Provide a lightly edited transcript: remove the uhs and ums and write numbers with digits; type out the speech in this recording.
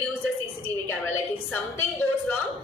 Use the CCTV camera. Like if something goes wrong,